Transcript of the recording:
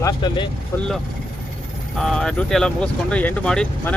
ಲಾಸ್ಟಲ್ಲಿ full duty ಎಲ್ಲ ಮುಗಿಸ್ಕೊಂಡು ಎಂಡ್ ಮಾಡಿ ಮನೆ.